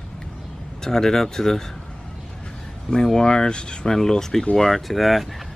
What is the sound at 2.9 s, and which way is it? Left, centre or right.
Speech, centre.